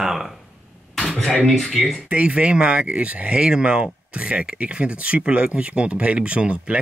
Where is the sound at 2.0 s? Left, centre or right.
Right.